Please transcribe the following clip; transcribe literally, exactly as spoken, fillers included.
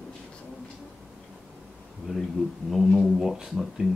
Very good. No, no warts, nothing.